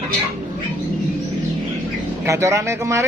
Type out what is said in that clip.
Gacorannya kemarin.